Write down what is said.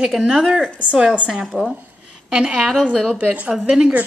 Take another soil sample and add a little bit of vinegar.